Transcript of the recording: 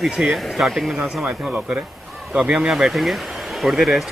पीछे ही है, स्टार्टिंग में जहाँ से हम आए थे वो लॉकर है। तो अभी हम यहाँ बैठेंगे, थोड़ी देर रेस्ट।